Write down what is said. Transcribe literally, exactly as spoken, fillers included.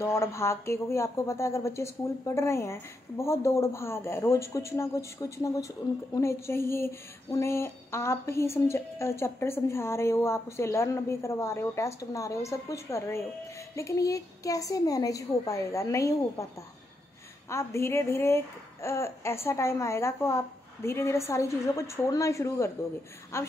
दौड़ भाग के, क्योंकि आपको पता है अगर बच्चे स्कूल पढ़ रहे हैं तो बहुत दौड़ भाग है, रोज़ कुछ ना कुछ कुछ ना कुछ उन, उन्हें चाहिए, उन्हें आप ही समझ चैप्टर समझा रहे हो, आप उसे लर्न भी करवा रहे हो, टेस्ट बना रहे हो, सब कुछ कर रहे हो, लेकिन ये कैसे मैनेज हो पाएगा? नहीं हो पाता। आप धीरे धीरे ऐसा टाइम आएगा को आप धीरे धीरे सारी चीज़ों को छोड़ना शुरू कर दोगे। आप।